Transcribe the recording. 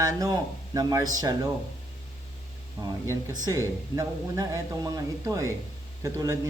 Na martial law. Oh, yan kasi, nauuna etong mga ito eh. Katulad ni